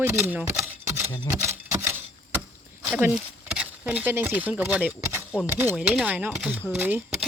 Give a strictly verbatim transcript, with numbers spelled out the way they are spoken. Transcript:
ยดินเนาะ แขนหัก แต่เพิ่น เพิ่นเป็นจังซี่เพิ่นก็บ่ได้อ่อนหูไว้ได้หน่อยเนาะเพิ่นเผย